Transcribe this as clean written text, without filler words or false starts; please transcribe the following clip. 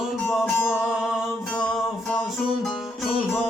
Fa fa fa fa sol sol fa.